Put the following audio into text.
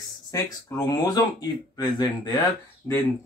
Sex chromosome is present there, then